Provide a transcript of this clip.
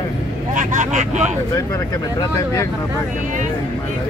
Estoy para que me traten bien, no para que me den mal ahí.